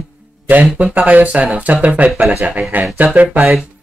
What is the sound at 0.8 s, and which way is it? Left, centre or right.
A man's voice, right.